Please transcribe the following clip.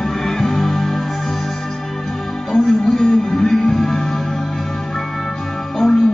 Only women bleed. Only.